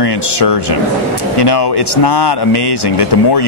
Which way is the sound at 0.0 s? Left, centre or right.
Left.